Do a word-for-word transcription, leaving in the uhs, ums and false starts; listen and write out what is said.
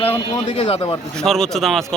এখন কোনো দিকে যেতে পারতেছি না। সর্বোচ্চ দাম আজ।